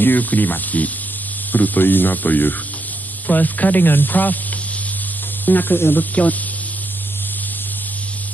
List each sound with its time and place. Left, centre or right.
0.0 s speech: left
5.4 s speech: left